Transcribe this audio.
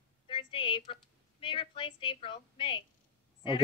Thursday, April. May replaced April, May. Okay.